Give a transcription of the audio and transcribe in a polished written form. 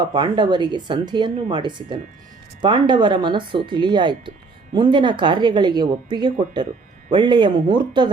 ಪಾಂಡವರಿಗೆ ಸಂಧಿಯನ್ನು ಮಾಡಿಸಿದನು. ಪಾಂಡವರ ಮನಸ್ಸು ತಿಳಿಯಾಯಿತು. ಮುಂದಿನ ಕಾರ್ಯಗಳಿಗೆ ಒಪ್ಪಿಗೆ ಕೊಟ್ಟರು. ಒಳ್ಳೆಯ ಮುಹೂರ್ತದ.